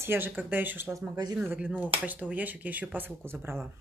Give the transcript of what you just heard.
Я же, когда еще шла с магазина, заглянула в почтовый ящик, я еще и посылку забрала.